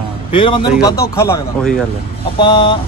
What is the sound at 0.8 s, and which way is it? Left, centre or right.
Speech, centre.